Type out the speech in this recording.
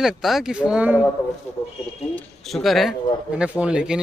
लगता कि फ़ोन, शुक्र है मैंने फ़ोन लेके नहीं।